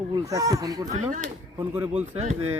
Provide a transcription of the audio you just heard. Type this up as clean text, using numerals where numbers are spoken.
বলছে, আজকে ফোন করছিল, ফোন করে বলছে যে।